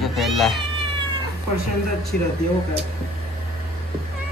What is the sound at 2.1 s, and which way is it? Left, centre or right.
Speech, left.